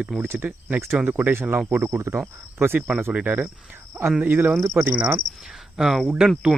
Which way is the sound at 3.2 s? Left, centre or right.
Right.